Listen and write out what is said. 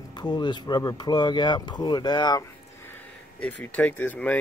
Pull this rubber plug out, pull it out. If you take this main